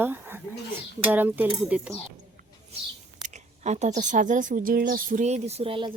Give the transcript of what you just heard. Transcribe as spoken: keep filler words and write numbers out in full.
गरम तेल होऊ देतो. आता तर साजरच उजळलं, सूर्य दिसू राहिला.